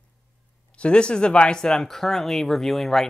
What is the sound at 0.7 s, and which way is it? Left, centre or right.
Speech, left.